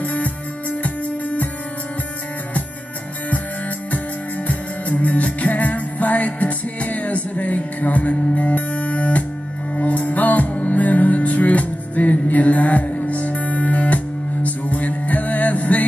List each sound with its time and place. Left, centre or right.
0.0 s music: left
4.5 s music: left